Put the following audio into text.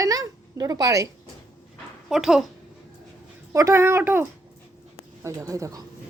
না, ডোডো পারে। ওঠো ওঠো, হ্যাঁ ওঠো। ওই দেখো, ওই দেখো।